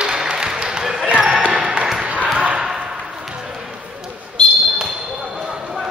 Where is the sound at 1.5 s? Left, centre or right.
Right.